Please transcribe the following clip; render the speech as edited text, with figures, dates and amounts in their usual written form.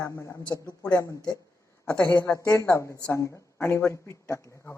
आमच्यात दुपुड्या म्हणते. आता हे ह्याला तेल लावले चांगलं आणि वर पीठ टाकलं. गव्हा.